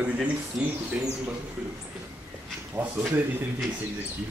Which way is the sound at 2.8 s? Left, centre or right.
Right.